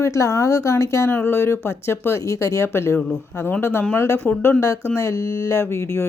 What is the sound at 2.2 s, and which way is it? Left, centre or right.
Speech, left.